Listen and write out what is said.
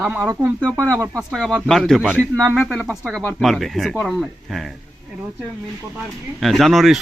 দাম আরো কমতেও পারে, আবার 5 টাকা বাড়তে পারে। যদি শীত নামে তাহলে 5 টাকা বাড়তে পারে, কিছু করার নাই। হ্যাঁ, এটা হচ্ছে মেইন কথা আর কি। হ্যাঁ, জানুয়ারির।